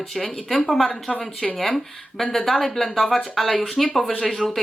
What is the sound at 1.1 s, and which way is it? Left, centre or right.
Speech, left.